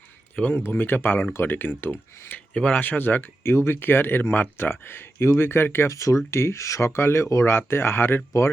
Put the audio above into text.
এবং ভূমিকা পালন করে কিন্তু। এবার আসা যাক ইউবিকেয়ার এর মাত্রা। ইউবিকেয়ার ক্যাপসুলটি সকালে ও রাতে আহারের পর।